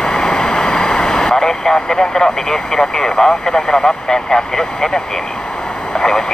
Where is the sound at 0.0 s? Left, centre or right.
Left.